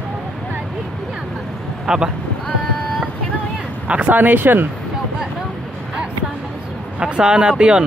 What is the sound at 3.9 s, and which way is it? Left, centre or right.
Speech, right.